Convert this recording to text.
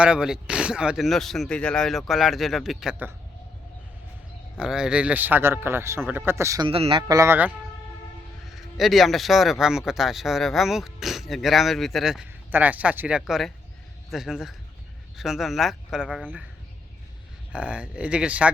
আবারও বলি, আমাদের নরসিংদী জেলা হইল কলার জন্য বিখ্যাত। আর এটা হইলো সাগর কলা সম্পর্কে কত সুন্দর না কলা বাগান। এটি আমরা শহরে ভামু, কোথায় শহরে ভামু, গ্রামের ভিতরে তারা চাষিরা করে। কত সুন্দর সুন্দর না কলা বাগানটা। হ্যাঁ, এইদিকে শাক।